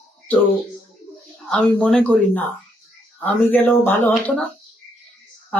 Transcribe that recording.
তো আমি মনে করি না, আমি গেলেও ভালো হতো না।